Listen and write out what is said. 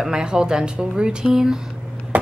My whole dental routine.